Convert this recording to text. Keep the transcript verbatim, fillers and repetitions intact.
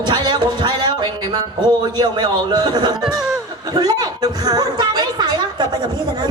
ใช้แล้วผมใช้แล้ว เป็นไงบ้าง โอ้โหเยี่ยวไม่ออกเลย ทุเรศ น้ำค้าง พูดจาไร้สาระ กลับไปกับพี่เถอะนะ